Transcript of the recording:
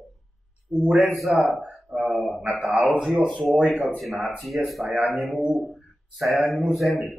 ureza, nataložio sloj kalcinacije stajanjem u zemlji.